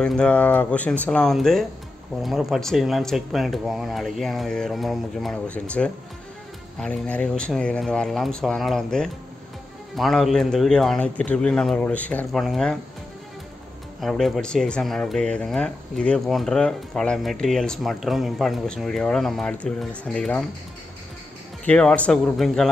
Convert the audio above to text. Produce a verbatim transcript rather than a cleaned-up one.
இந்த கொஷின்ஸ் எல்லாம் வந்து ஒரு முறை படிச்சிங்களான்னு செக் பண்ணிட்டு போங்க நாளைக்கு. ஏன்னா இது ரொம்ப ரொம்ப முக்கியமான கொஷின்ஸு. நாளைக்கு நிறைய கொஷின் இதுலேருந்து வரலாம். ஸோ அதனால் வந்து மாணவர்கள் இந்த வீடியோ அனைத்து ட்ரிபிள் நண்பர்களோட ஷேர் பண்ணுங்கள். நல்லபடியாக படித்து எக்ஸாம் நல்லபடியாக எழுதுங்க. இதே போன்ற பல மெட்டீரியல்ஸ் மற்றும் இம்பார்ட்டன்ட் கொஷின் வீடியோவோட நம்ம அடுத்த வீடியோவில் சந்திக்கலாம். கீழே வாட்ஸ்அப் குரூப் லிங்க்கெல்லாம்.